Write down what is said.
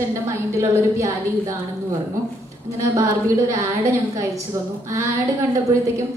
എന്റെ മൈൻഡിലുള്ളൊരു പ്യാലി ഇതാണെന്ന് പറഞ്ഞു. അങ്ങനെ ബാർബിയുടെ ഒരു ആഡ് ഞങ്ങൾക്ക് അയച്ചു തന്നു. ആ ആഡ് കണ്ടപ്പോഴത്തേക്കും